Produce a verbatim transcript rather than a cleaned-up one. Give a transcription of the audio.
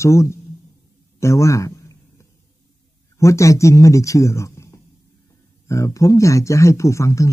ซูล แต่ว่า หัวใจจริงไม่ได้เชื่อหรอก ผมอยากจะให้ผู้ฟังทั้ง